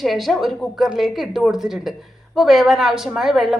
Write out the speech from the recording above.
ശേഷം ഒരു കുക്കറിലേക്ക് ഇട്ട് കൊടുത്തിട്ടുണ്ട്. അപ്പോൾ വേവാൻ ആവശ്യമായ വെള്ളം.